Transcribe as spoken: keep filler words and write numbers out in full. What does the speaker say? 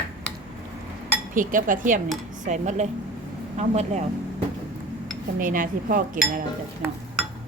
พริกกับกระเทียมนี่ใส่หมดเลย เอาหมดแล้ว ทำในนาที่พ่อกินแล้วเราจะพี่น้อง